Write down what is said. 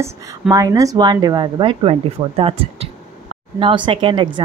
Minus 1 divided by 24. That's it. Now second example.